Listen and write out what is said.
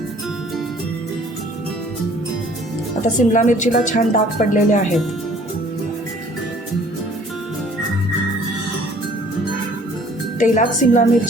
आता सिमला मिरचीला छान डाग पडलेले आहेत. तेलात सिमला मिरची.